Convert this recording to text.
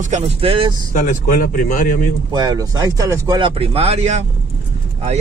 Conozcan ustedes. Está la escuela primaria, amigo. Pueblos. Ahí está la escuela primaria. Ahí.